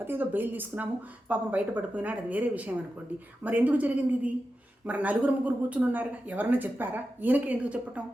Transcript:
ఏదో బెయిల్ తీసుకున్నాము, పాపం బయటపడిపోయినాడు, అది వేరే విషయం అనుకోండి. మరి ఎందుకు జరిగింది ఇది? మరి నలుగురు ముగ్గురు కూర్చుని ఉన్నారుగా, ఎవరన్నా చెప్పారా? ఈయనకి ఎందుకు చెప్పటం?